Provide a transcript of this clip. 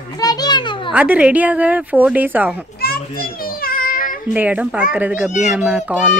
அது ரெடியாக 4 டேஸ் ஆகும். இந்த இடம் பார்க்குறதுக்கு அப்படியே நம்ம காலையில்.